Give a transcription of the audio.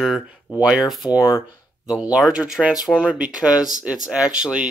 Wire for the larger transformer because it's actually